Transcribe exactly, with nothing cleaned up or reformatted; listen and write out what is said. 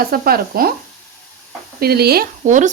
கசப்பாக இருக்கும். இதுலேயே ஒரு